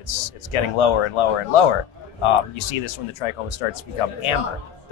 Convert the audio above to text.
It's getting lower and lower and lower. You see this when the trichome starts to become amber.